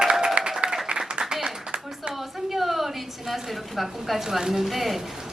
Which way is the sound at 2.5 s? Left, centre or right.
Centre.